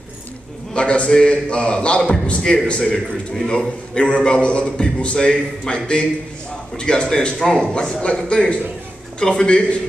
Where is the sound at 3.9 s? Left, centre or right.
Left.